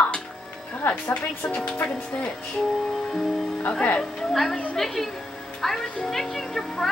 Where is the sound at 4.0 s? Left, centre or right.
Centre.